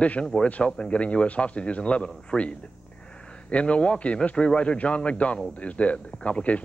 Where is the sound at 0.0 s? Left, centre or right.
Left.